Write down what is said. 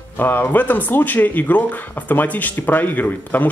В этом случае игрок автоматически проигрывает, потому